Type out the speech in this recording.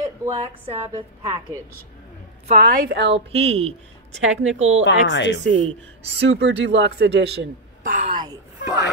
Black Sabbath package. 5 LP, Technical Ecstasy, Super Deluxe Edition. 5.